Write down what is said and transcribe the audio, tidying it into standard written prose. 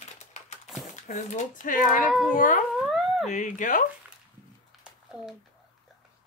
Put his little tear in it for him. There you go. Oh.